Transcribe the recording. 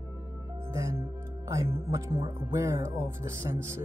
Then I'm much more aware of the senses.